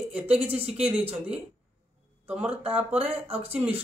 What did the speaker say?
ଏତେ କିଛି ଶିଖେଇ ଦେଇଛନ୍ତି ତମର, ତାପରେ ଆଉ କିଛି।